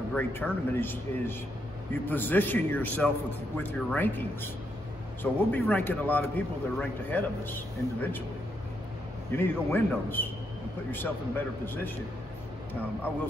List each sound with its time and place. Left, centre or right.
0.1 s speech: centre
9.3 s speech: centre